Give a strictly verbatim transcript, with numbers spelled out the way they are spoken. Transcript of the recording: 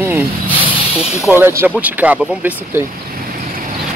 Hum, um picolé de jabuticaba, vamos ver se tem.